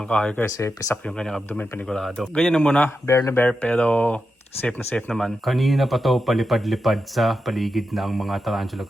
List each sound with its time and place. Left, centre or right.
0.1 s speech: centre
3.1 s speech: left
3.3 s speech: left
3.7 s speech: left
5.0 s speech: centre
5.5 s speech: centre